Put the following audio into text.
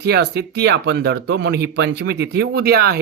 असते ती आपण धरतो, म्हणून ही पंचमी तिथी उद्या आहे.